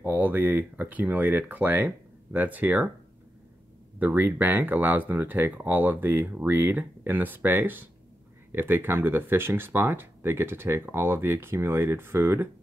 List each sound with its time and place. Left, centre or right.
0.0 s speech: right
4.0 s speech: right